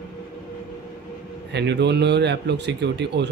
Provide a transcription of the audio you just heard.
And you don't know your AppLock security, also.